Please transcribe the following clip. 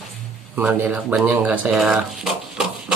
Cuman di lakbannya nggak saya.